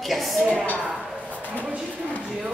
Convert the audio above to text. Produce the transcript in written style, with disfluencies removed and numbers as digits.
Yes. Yeah. What you can do.